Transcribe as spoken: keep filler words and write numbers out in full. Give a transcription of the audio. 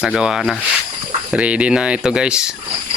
Nagawa na. Ready na ito guys.